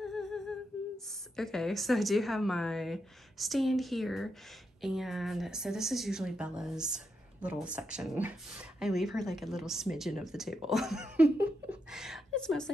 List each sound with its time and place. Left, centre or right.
0.0 s humming: centre
1.3 s a woman's voice: centre